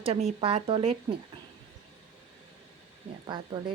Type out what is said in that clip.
จะมีปลาตัวเล็กเนี่ย ปลาตัวเล็ก